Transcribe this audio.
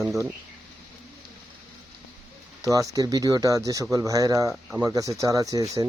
অভিনন্দন। তো আজকের ভিডিওটা যে সকল ভাইয়েরা আমার কাছে চারা চেয়েছেন।